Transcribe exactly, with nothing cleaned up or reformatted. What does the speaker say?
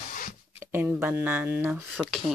And banana for King.